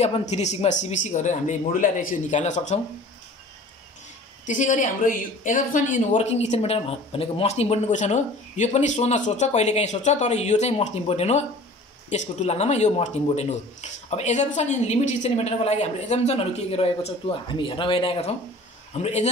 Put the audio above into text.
Upon 3 sigma CBC गरेर हामीले modular ratio निकाल्न सक्छौँ। त्यसै गरी हाम्रो assumption in working strength method भनेको most important question हो। यो पनि सोध्न सोध्छ, कहिलेकाहीँ सोध्छ, तर यो चाहिँ मोस्ट इम्पोर्टेन्ट हो। यसको तुलनामा यो मोस्ट इम्पोर्टेन्ट हो। अब assumption in limit strength मेथडको लागि हाम्रो एजम्पसनहरू के के रहेको छ, त्यो हामी हेर्न गइरहेका छौँ। हाम्रो।